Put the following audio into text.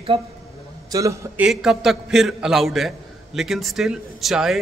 Cup, चलो एक cup तक फिर अलाउड है, लेकिन स्टिल चाय।